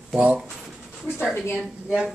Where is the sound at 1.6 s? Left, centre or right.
Centre.